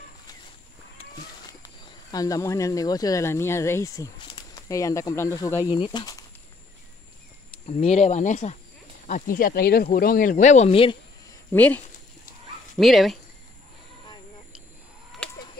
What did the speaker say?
Andamos en el negocio de la niña Daisy. Ella anda comprando su gallinita. Mire, Vanessa, aquí se ha traído el jurón, el huevo, mire, mire, mire, ve. Ay, no.